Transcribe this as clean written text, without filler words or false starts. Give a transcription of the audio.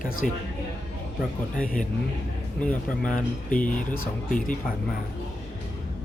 ขสิทธิ์ ปรากฏให้เห็น เมื่อประมาณปีหรือ2 ปีที่ผ่านมา